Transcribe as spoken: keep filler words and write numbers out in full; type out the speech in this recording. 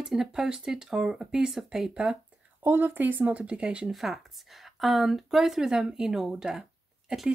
In a post-it or a piece of paper all of these multiplication facts and go through them in order, at least.